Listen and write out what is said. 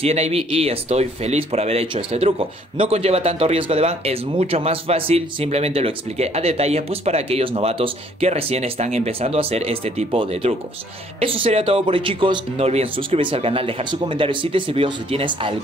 100 IB y estoy feliz por haber hecho este truco. No conlleva tanto riesgo de ban, es mucho más fácil, simplemente lo expliqué a detalle pues para aquellos novatos que recién están empezando a hacer este tipo de trucos. Eso sería todo por hoy, chicos, no olviden suscribirse al canal, dejar su comentario si te sirvió, si tienes algún